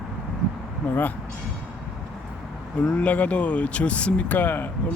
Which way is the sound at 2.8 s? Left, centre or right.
Left.